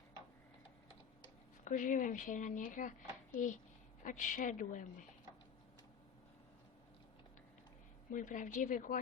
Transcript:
Wkurzyłem się na niego i odszedłem. Mój prawdziwy głos.